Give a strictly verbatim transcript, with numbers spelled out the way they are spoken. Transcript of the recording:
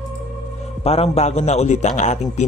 Parang bago na ulit ang ating